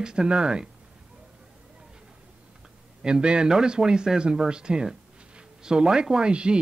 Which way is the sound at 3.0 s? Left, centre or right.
Right.